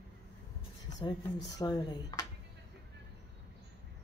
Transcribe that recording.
It says open slowly.